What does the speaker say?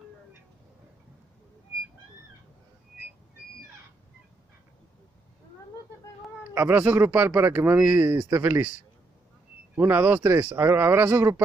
Abrazo grupal para que mami esté feliz. 1, 2, 3. Abrazo grupal.